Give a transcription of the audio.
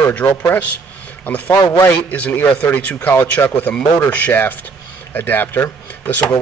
Or drill press. On the far right is an ER32 collet chuck with a motor shaft adapter. This will go